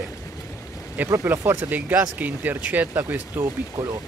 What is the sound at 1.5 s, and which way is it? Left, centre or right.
Speech, right.